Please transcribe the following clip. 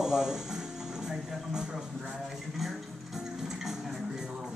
About it. All right, Jeff, I'm gonna throw some dry ice in here. Kind of create a little.